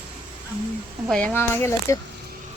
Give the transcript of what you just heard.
भैया मामा गेला तो.